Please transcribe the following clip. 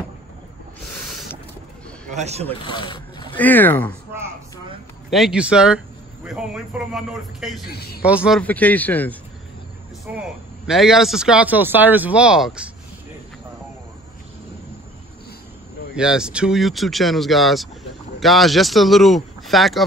Oh, that shit look fire. Damn. Subscribe, son. Thank you, sir. Wait, hold on. Let me put on my notifications. Post notifications. It's on. Now you gotta subscribe to Osiris Vlogs. Shit. All right, hold on. Yes, 2 YouTube channels, guys. Guys, just a little fact of